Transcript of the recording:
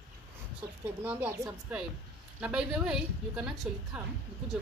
Subscribe. Unaambia aje? Subscribe. Na by the way, you can actually come mkuje.